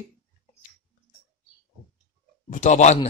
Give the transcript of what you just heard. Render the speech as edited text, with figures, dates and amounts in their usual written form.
وطبعا.